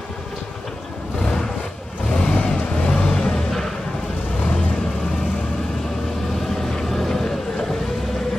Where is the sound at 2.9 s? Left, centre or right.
Centre.